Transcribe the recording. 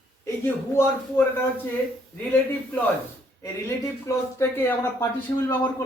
এই যে হু আর পুয়ার, এটা হচ্ছে রিলেটিভ ক্লজ। এই রিলেটিভ ক্লজটাকে আমরা পার্টিসিপল ব্যবহার।